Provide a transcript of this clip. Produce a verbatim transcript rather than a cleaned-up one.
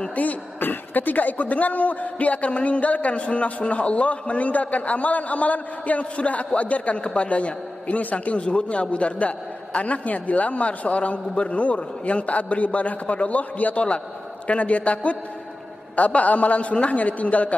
Nanti ketika ikut denganmu, dia akan meninggalkan sunnah-sunnah Allah, meninggalkan amalan-amalan yang sudah aku ajarkan kepadanya. Ini saking zuhudnya Abu Darda. Anaknya dilamar seorang gubernur yang taat beribadah kepada Allah, dia tolak karena dia takut apa amalan sunnahnya ditinggalkan.